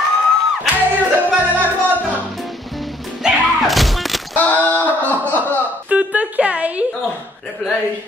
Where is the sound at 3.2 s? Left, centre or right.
Centre.